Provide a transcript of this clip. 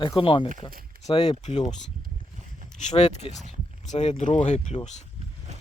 Економіка — це є плюс. Швидкість — це є другий плюс.